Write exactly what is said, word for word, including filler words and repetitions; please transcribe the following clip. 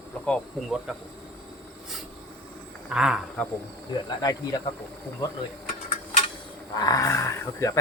แล้วก็ปรุงรสครับผม อ่าครับผมเดือดและได้ที่แล้วครับผมปรุงรสเลย อ่ามะเขือแป๊บ